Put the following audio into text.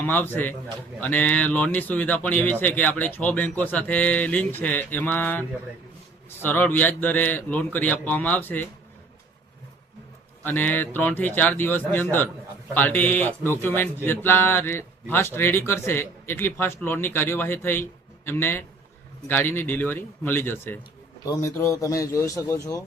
આવશે અને લોનની સુવિધા પણ એવી છે કે આપણે છ બેંકો સાથે લિંક છે, એમાં સરળ વ્યાજ દરે લોન કરી આપવામાં આવશે અને 3થી 4 દિવસની અંદર પાર્ટી ડોક્યુમેન્ટ જેટલા ફાસ્ટ રેડી કરશે એટલી ફાસ્ટ લોનની કાર્યવાહી થઈ એમને ગાડીની ડિલિવરી મળી જશે. તો મિત્રો, તમે જોઈ શકો છો.